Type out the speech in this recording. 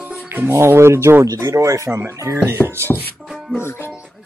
Come all the way to Georgia to get away from it. Here it is.